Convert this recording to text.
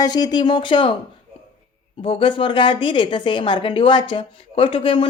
ती मोक्ष भोगस्वर्गादी देतसे. मार्कंडी वाच. कोष्टके.